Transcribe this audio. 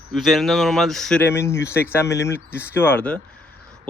Üzerinde normalde SRAM'in 180 milimlik diski vardı.